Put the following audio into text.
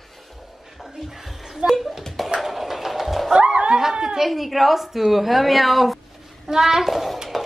Die hat die Technik raus, du. Hör mir auf. Was?